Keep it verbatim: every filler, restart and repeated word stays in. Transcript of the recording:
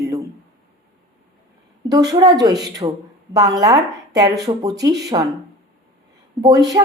দোসরা জ্যৈষ্ঠ, বাংলার তেরোশো পঁচিশ সন, বৈশাখ।